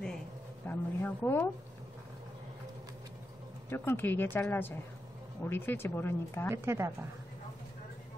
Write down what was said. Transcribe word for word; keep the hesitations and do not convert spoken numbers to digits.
네. 마무리하고 조금 길게 잘라줘요. 올이 튈지 모르니까 끝에다가.